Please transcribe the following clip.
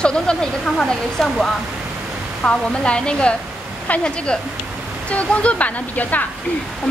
手动状态一个碳化的一个效果啊。好，我们来看一下这个工作板呢比较大，我们。